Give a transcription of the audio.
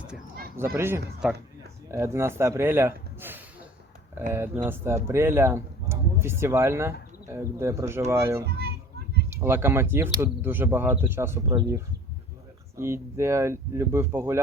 В Запоріжжі? Так. 12 апреля. 12 апреля. Фестивальна, де я проживаю. Локомотив, тут дуже багато часу провів. І де любив погуляти.